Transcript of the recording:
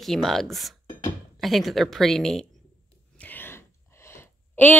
Mugs. I think that they're pretty neat. And